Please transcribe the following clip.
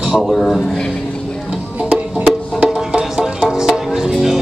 Color.